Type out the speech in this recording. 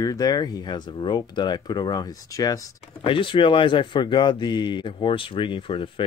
There, he has a rope that I put around his chest. I just realized I forgot the horse rigging for the face.